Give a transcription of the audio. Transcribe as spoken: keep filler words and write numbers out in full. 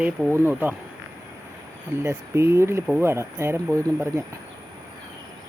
പോകുന്നു കേട്ടോ, നല്ല സ്പീഡിൽ പോവുകയാണ്. നേരം പോയെന്നും പറഞ്ഞ്.